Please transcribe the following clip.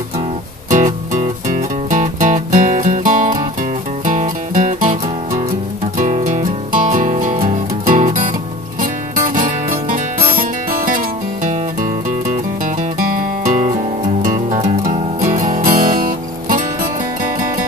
(no speech)